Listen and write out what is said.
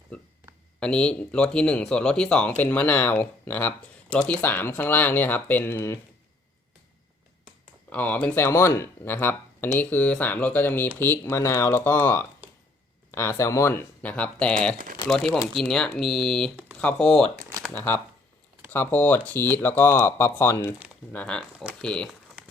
อันนี้รสที่ 1 ส่วนรสที่ 2 เป็นมะนาวนะครับรสที่ 3 ข้างล่างเนี่ยครับเป็น อ๋อเป็นแซลมอนนะครับ อันนี้คือ 3รสก็จะมีพริกมะนาวแล้วก็ แซลมอนนะครับ แต่รสที่ผมกินเนี้ยมีข้าวโพดนะครับ ข้าวโพดชีสแล้วก็ป๊อปคอร์นนะฮะโอเค